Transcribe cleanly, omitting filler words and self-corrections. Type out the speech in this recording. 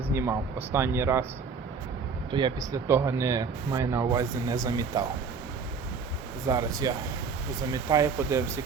Знімав останній раз, то я після того не маю на увазі, не замітав. Зараз я замітаю, подивимося.